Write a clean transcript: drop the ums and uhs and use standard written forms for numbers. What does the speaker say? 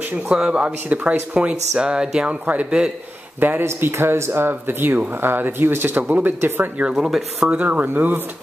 Ocean Club, obviously the price point's down quite a bit. That is because of the view. The view is just a little bit different. You're a little bit further removed.